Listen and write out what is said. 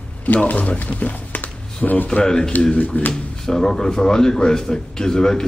No, sono tre le chiese qui. San Rocco alle Favaglie è questa, Chiese Vecchie.